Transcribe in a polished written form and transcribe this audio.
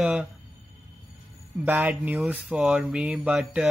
Bad news for me, but